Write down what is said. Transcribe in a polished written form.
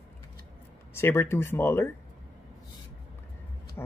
Saber-Tooth Mauler.